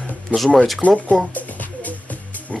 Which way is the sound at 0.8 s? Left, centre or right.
Left.